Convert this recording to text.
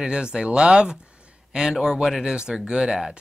It is they love and or what it is they're good at.